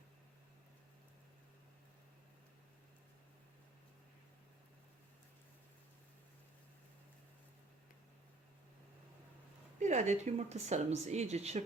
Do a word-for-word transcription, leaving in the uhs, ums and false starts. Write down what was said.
Bir adet yumurta sarımızı iyice çırptık.